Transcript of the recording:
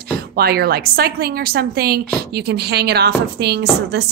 While you're like cycling or something, you can hang it off of things. So this